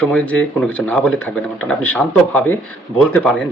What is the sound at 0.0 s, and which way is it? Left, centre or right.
Speech, centre.